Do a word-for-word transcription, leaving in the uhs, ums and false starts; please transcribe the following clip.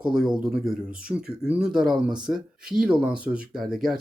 kolay olduğunu görüyoruz. Çünkü ünlü daralması fiil olan sözcüklerde gerçekleşiyor.